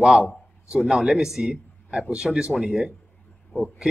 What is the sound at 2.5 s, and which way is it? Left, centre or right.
Speech, centre.